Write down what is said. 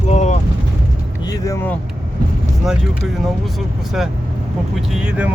Слава. Їдемо з Надюхою на Усовку, все по путі їдемо.